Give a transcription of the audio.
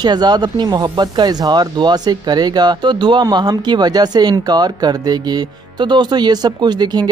शहजाद अपनी मोहब्बत का इजहार दुआ से करेगा तो दुआ माहम की वजह से इनकार कर देगी। तो दोस्तों ये सब कुछ देखेंगे।